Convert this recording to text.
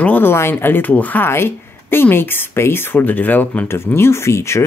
Draw the line a little high, they make space for the development of new features.